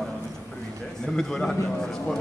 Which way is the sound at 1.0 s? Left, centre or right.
Centre.